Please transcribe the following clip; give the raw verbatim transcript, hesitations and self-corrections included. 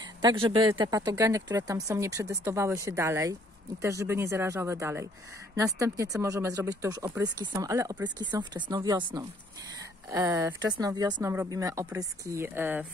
Tak, żeby te patogeny, które tam są, nie przedostawały się dalej i też żeby nie zarażały dalej. Następnie co możemy zrobić, to już opryski są, ale opryski są wczesną wiosną. E, wczesną wiosną robimy opryski.